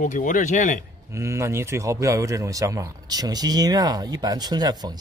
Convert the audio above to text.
多给我点钱嘞。嗯，那你最好不要有这种想法。清洗银元啊，一般存在风险。